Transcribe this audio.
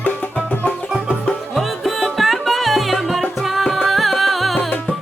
ও গো বাবা আমার চান।